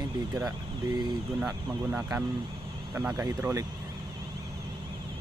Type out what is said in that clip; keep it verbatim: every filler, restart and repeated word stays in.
Digerak, diguna, menggunakan tenaga hidrolik.